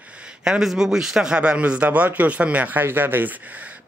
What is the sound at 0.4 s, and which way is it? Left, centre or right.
Speech, centre.